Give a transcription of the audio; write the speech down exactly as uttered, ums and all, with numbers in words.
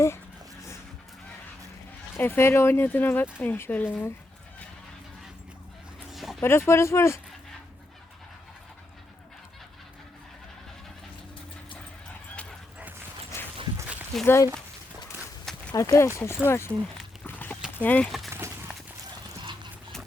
Efe ile oynadığına bakmayın şöyle yani. Poyraz Poyraz Poyraz. Güzel. Arkadaşlar şu var şimdi. Yani.